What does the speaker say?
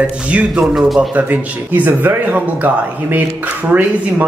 That you don't know about Da'Vinchi. He's a very humble guy. He made crazy money.